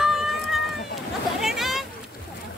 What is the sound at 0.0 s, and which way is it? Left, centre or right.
Cat, centre.